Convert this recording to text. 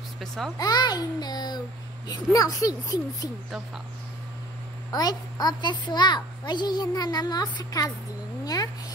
Pessoal? Ai, não. Não, sim, sim, sim. Então fala. Oi, ó, pessoal. Hoje a gente tá na nossa casinha.